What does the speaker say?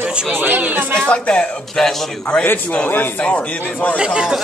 It's like that little grape stuff on Thanksgiving. What's it called?